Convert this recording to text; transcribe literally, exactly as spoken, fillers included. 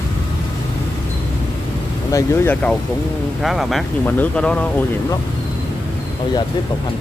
Ở đây dưới dạ cầu cũng khá là mát nhưng mà nước ở đó nó ô nhiễm lắm. Bây giờ tiếp tục hành.